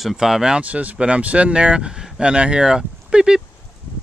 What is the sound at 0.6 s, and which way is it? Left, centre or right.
Speech, right.